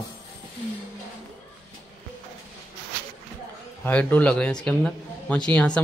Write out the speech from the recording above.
Hydro लग रहे हैं इसके अंदर। मौसी यहाँ से।